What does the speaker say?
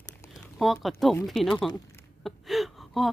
ห่อข้าวต้มพี่น้อง ห่อ